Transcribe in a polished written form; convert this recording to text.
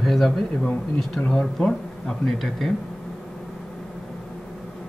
হয়ে যাবে এবং ইনস্টল হওয়ার পর আপনি এটাকে।